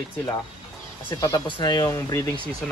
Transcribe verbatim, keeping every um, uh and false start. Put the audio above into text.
Sila. Kasi patapos na yung breeding season.